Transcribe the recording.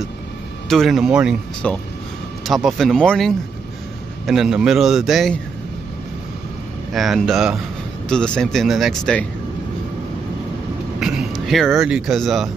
Do it in the morning. So top off in the morning and in the middle of the day, and do the same thing the next day. Here early because